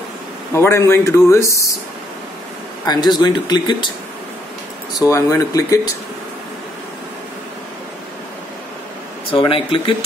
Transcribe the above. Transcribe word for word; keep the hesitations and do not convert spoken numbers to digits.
Now what I'm going to do is I'm just going to click it. So I'm going to click it. So when I click it,